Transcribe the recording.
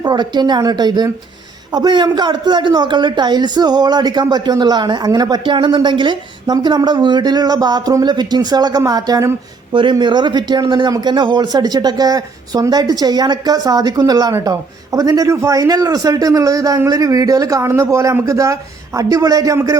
Product തന്നെയാണ് കേട്ടോ ഇത്. അപ്പോൾ ഇനി നമുക്ക് അടുത്തതായിട്ട് നോക്കാനുള്ളത് ടൈൽസ് ഹോൾ അടിക്കാൻ പറ്റുമെന്നുള്ളതാണ്. അങ്ങനെ പറ്റുകയാണെന്നുണ്ടെങ്കിൽ നമുക്ക് നമ്മുടെ വീട്ടിലുള്ള ബാത്റൂമിലെ ഫിറ്റിങ്സുകളൊക്കെ മാറ്റാനും ഒരു മിറർ ഫിറ്റ് ചെയ്യണമെന്നുണ്ടെങ്കിൽ നമുക്ക് തന്നെ ഹോൾസ് അടിച്ചിട്ടൊക്കെ സ്വന്തമായിട്ട് ചെയ്യാനൊക്കെ സാധിക്കും എന്നുള്ളതാണ് കേട്ടോ. അപ്പോൾ ഇതിന്റെ ഒരു ഫൈനൽ റിസൾട്ട് എന്നുള്ളത് നിങ്ങളൊരു വീഡിയോയിൽ കാണുന്ന പോലെ നമുക്കിത് അടിപൊളിയായിട്ട് നമുക്കൊരു